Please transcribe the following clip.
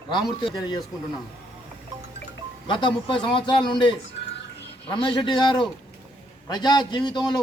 రామూర్తి తెలియజేసుకుంటున్నాను. గత 30 సంవత్సరాల నుండి రమేష్ రెడ్డి గారు ప్రజా జీవితంలో.